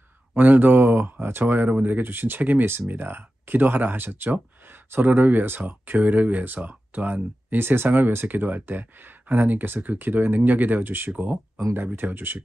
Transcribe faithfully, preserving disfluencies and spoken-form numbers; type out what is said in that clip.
오늘도 저와 여러분들에게 주신 책임이 있습니다. 기도하라 하셨죠? 서로를 위해서, 교회를 위해서, 또한 이 세상을 위해서 기도할 때 하나님께서 그 기도의 능력이 되어 주시고 응답이 되어 주실.